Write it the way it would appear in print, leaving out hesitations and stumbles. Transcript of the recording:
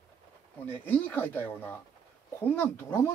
もうね、絵に描いたような、こんなんドラマ。